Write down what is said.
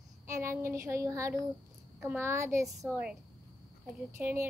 And I'm going to show you how to kama this sword. How to turn it.